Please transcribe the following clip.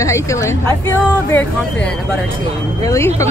How you feeling? I feel very confident about our team. Really? From